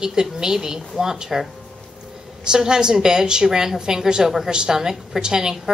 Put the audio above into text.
He could maybe want her. Sometimes in bed, she ran her fingers over her stomach, pretending her